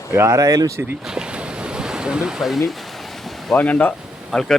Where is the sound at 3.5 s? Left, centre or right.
Left.